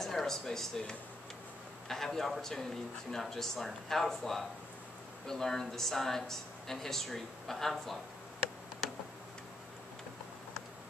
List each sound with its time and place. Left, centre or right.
0.0 s speech: centre